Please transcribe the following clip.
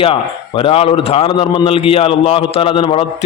ഒരാൾ ഒരു ദാനധർമ്മം നൽകിയാൽ അള്ളാഹു തആല അതിനെ വളർത്തി.